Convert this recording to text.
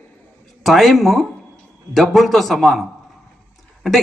Time డబ్బులతో సమానం. అంటే.